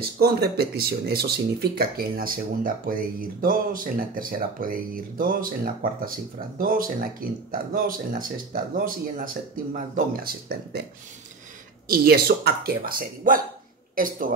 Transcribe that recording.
Con repetición. Eso significa que en la segunda puede ir 2, en la tercera puede ir 2, en la cuarta cifra 2, en la quinta 2, en la sexta 2 y en la séptima 2, mi asistente. ¿Y eso a qué va a ser igual? Esto va